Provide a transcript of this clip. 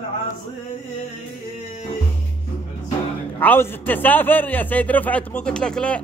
عاوز تسافر يا سيد رفعت؟ مو قلت لك لا.